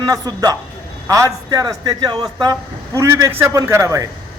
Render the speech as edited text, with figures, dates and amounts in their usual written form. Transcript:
सुद्धा आज त्या रस्त्याची अवस्था पूर्वीपेक्षा पण खराब आहे.